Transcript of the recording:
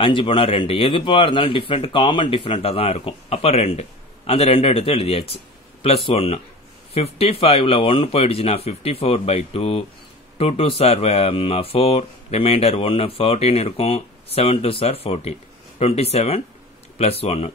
5 போனால் 2. எதுவாக இருந்தாலும் டிஃப்ரெண்ட், காமன் டிஃப்ரெண்ட்டாக தான் இருக்கும். அப்போ 2, அந்த 2 எடுத்து எழுதியாச்சு. ப்ளஸ் 1. 55ல 1 போயிடுச்சுன்னா 54 by 2, 2 2 are 4, remainder 1, 14 இருக்கும். 7 2 are 14, 27 plus 1.